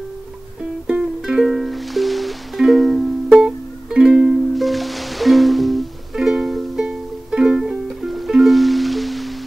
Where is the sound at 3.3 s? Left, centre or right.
Centre.